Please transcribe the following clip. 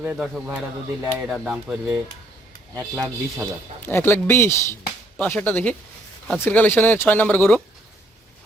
দর্শক ভাইরা যদি নেয়, এটার দাম পড়বে 1,20,000। 1,20,000। পাশেরটা দেখি, আজকের কালেকশনের 6 নম্বর গরু।